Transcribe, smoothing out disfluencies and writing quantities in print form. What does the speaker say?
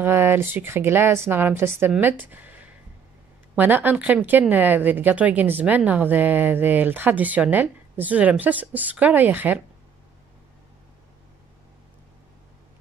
Le sucre glace, neɣ rremt-as tamment. Mana ad neqqim kan di lgaṭu-agi n zzman neɣ di le traditionnel, zzuzremt-as sskeṛ ay axir.